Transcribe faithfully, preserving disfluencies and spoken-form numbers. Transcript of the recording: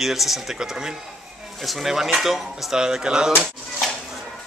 Del sesenta y cuatro mil. Es un ebanito, está de aquel lado.